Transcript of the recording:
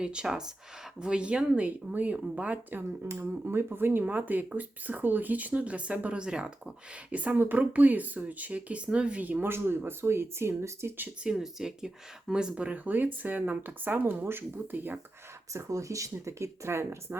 Час воєнний ми повинні мати якусь психологічну для себе розрядку. І саме прописуючи якісь нові, можливо, свої цінності чи цінності, які ми зберегли, це нам так само може бути як психологічний такий тренер.